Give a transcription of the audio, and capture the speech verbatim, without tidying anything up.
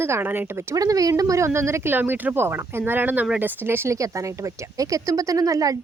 കാണാനായിട്ട് പറ്റും. ഇവിടെ നിന്ന് വീണ്ടും ഒരു ഒന്നൊന്നര കിലോമീറ്റർ പോകണം, എന്നാലാണ് നമ്മുടെ ഡെസ്റ്റിനേഷനിലേക്ക് എത്താനായിട്ട് പറ്റുക. ലേക്ക് എത്തുമ്പോൾ തന്നെ നല്ല.